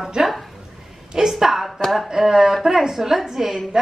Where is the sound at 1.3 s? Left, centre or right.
Centre.